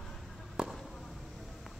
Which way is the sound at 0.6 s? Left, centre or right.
Centre.